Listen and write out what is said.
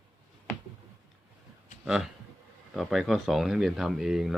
อ่ะ ต่อไปข้อ 2 ให้เรียนทำเองเนาะ